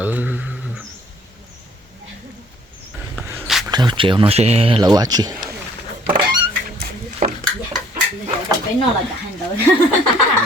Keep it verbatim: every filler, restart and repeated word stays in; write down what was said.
Ừ. Trao triệu nó sẽ lẩu á chị. Cái nó là cả hành đó.